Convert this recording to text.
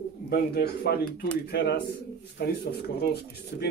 Będę chwalił tu i teraz Stanisław Skowroński z Cybiny.